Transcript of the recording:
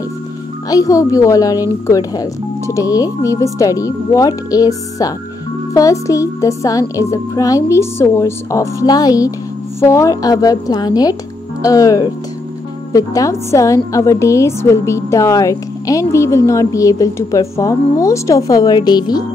I hope you all are in good health. Today we will study what is sun. Firstly, the sun is the primary source of light for our planet Earth. Without sun, our days will be dark and we will not be able to perform most of our daily